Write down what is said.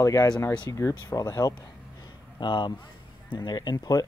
All the guys in RCGroups for all the help and their input